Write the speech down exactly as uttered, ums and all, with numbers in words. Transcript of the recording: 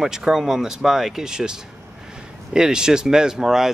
Much chrome on this bike. It's just, it is just mesmerizing.